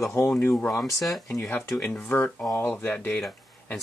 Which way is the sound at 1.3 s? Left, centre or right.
Left.